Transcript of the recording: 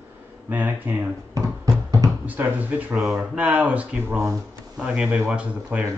Man, I can't even. We start this Vitro over. Nah, we'll just keep rolling. Not like anybody watches the player.